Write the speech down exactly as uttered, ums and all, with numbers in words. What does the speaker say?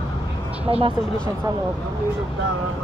May mga subdivision sa loob.